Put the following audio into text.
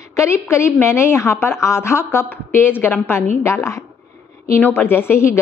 करीब करीब मैंने यहाँ पर आधा कप तेज़ गर्म पानी डाला है। इनो पर जैसे ही